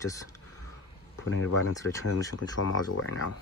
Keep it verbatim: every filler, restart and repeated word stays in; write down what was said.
Just putting it right into the transmission control module right now.